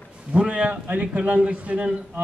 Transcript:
Buraya Ali Kırlangıçlı'nın